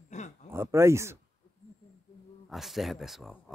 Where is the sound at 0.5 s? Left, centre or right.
Centre.